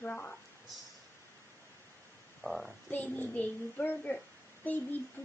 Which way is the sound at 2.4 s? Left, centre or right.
Centre.